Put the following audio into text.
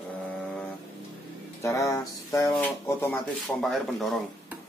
Cara setel otomatis pompa air pendorong.